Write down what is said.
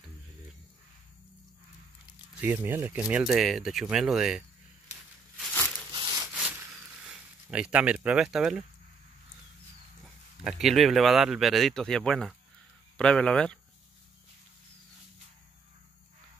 Sí, es miel, es que es miel de chumelo de... Ahí está, mire, pruebe esta, verlo. Aquí Luis le va a dar el veredicto si es buena. Pruébelo a ver.